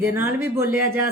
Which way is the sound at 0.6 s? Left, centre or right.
Left.